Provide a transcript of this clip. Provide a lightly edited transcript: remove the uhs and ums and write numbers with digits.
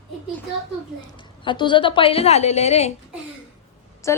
तिथं तुटलंय. हा, तुझं तर पहिले झालेलं आहे रे. चल.